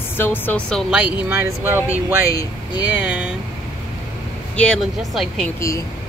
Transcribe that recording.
So, so, so light. He might as well be white. Yeah. Yeah, look just like Pinky.